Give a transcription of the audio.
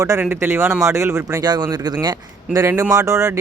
ரெண்டு தெளிவான மாடுகள் விற்பனைக்காக வந்துருக்குதுங்க. இந்த ரெண்டு மாட்டோட.